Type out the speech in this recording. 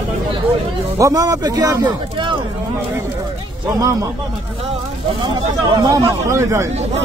Wamama peke yake. Wamama. Wamama, Valentine.